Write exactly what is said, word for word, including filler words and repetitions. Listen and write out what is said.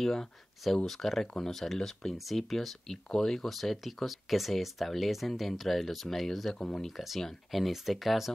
Se busca reconocer los principios y códigos éticos que se establecen dentro de los medios de comunicación, en este caso.